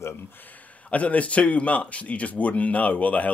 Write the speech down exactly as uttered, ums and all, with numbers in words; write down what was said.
them. I don't. There's too much that you just wouldn't know what the hell.